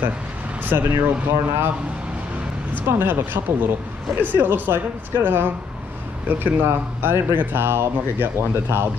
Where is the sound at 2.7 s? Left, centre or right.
Right.